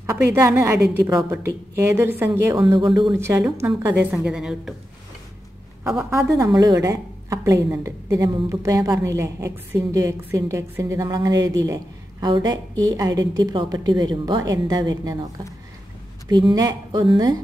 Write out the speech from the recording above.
അപ്പോൾ ഇതാണ് identity property. ഏതൊരു സംഖ്യ ഒന്ന് കൊണ്ട് ഗുണിച്ചാലും നമുക്ക് അതേ സംഖ്യ തന്നെ കിട്ടും. അപ്പോൾ അത് നമ്മളിവിടെ അപ്ലൈ ചെയ്യുന്നുണ്ട്. ഇതിന് മുമ്പ് ഇപ്പോൾ ഞാൻ പറഞ്ഞില്ലേ, x into x into x into നമ്മളങ്ങനെ എഴുതിയില്ലേ, അവിടെ ഈ ഐഡൻറ്റിറ്റി പ്രോപ്പർട്ടി വരുമ്പോൾ എന്താ വരുന്നത് നോക്കാം. പിന്നെ ഒന്ന്.